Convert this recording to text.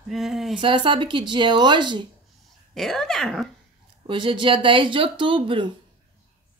A senhora sabe que dia é hoje? Eu não. Hoje é dia 10 de outubro.